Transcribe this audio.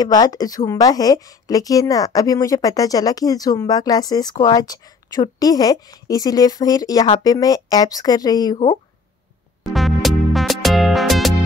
बाद जुम्बा है, लेकिन अभी मुझे पता चला कि जुम्बा क्लासेस को आज छुट्टी है, इसीलिए फिर यहाँ पे मैं एप्स कर रही हूँ।